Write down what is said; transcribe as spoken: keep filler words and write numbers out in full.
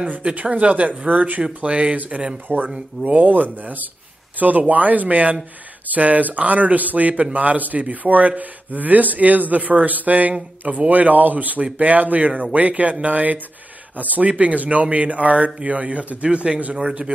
It turns out that virtue plays an important role in this. So the wise man says, honor to sleep and modesty before it. This is the first thing. Avoid all who sleep badly and are awake at night. Uh, sleeping is no mean art. You know, you have to do things in order to be